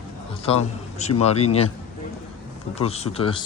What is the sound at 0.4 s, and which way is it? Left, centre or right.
A man's voice, centre.